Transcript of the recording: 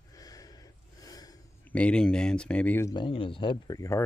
Mating dance, maybe. He was banging his head pretty hard.